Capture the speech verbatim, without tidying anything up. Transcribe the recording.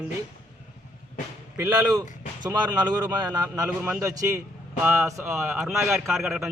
పిల్లలు సుమారు నలుగురు మ- న- నలుగురు మంది వచ్చి ఆ, స- ఆ, అరుణ గారి కారు కడగడం.